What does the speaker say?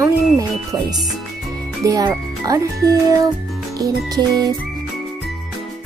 In many places. They are on a hill, in a cave.